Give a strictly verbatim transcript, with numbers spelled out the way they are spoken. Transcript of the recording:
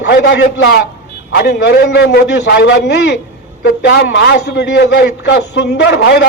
फायदा घेतला आणि नरेंद्र मोदी साहेबांनी तर त्या मास मीडियाचा इतका सुंदर फायदा.